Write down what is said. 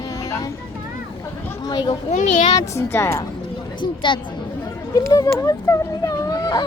엄마 이거 꿈이야 진짜야? 진짜지. 근데 너무 떨려.